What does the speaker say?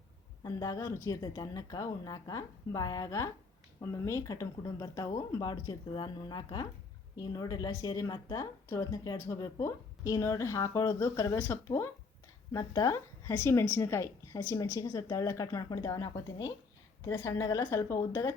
ಅಂದಾಗ ರುಚಿ ಇರ್ತೈತೆ ಅನ್ನಕ್ಕೆ ಉಣ್ಣಾಕ. ಬಾಯಾಗ ಒಮ್ಮೊಮ್ಮೆ ಕಟುಮ್ ಕುಟುಂಬ ಬರ್ತಾವು, ಭಾಳ ರುಚಿ ಇರ್ತದೆ ಅನ್ನ ಉಣ್ಣಾಕ. ಈಗ ನೋಡಿರಿ, ಎಲ್ಲ ಸೇರಿ ಮತ್ತು ಚಲೋತ್ನಾಗ ಕೆಡ್ಸ್ಕೋಬೇಕು. ಈಗ ನೋಡಿರಿ, ಹಾಕೊಳ್ಳೋದು ಕರಿಬೇವು ಸೊಪ್ಪು ಮತ್ತು ಹಸಿ ಮೆಣಸಿನ್ಕಾಯಿ. ಹಸಿ ಮೆಣ್ಸಿನ್ಕಾಯಿ ಸ್ವಲ್ಪ ತೆಳ್ಳಗೆ ಕಟ್ ಮಾಡ್ಕೊಂಡಿದ್ದೆ, ಅವನ್ನ ಹಾಕೋತೀನಿ. ತೀರಾ ಸಣ್ಣಗಲ್ಲ, ಸ್ವಲ್ಪ ಉದ್ದಾಗ.